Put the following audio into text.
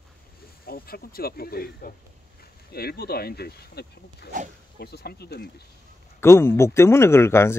팔꿈치가 아파 거의. 엘보도 아닌데, 손에 팔꿈치가 아파. 벌써 3주 됐는데. 그 목 때문에 그럴 가능성이.